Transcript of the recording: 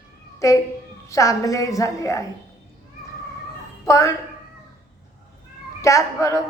ते चांगले झाले आहे. पण त्याचबरोबर.